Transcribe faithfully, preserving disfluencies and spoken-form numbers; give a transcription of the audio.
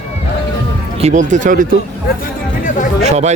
কি বলতে চাও ঋতু? সবাই।